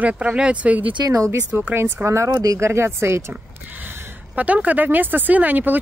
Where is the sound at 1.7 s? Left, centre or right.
Right.